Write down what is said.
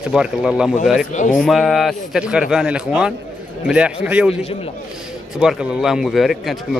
تبارك الله، اللهم بارك. هما ستة خرفان الاخوان ملاح. اسمح لي يا ولدي. تبارك الله، اللهم بارك. كانت كما.